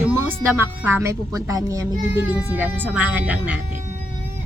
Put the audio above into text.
Yung most Damak fam, may pupuntahan ngayon, may bibilin sila. So, samahan lang natin.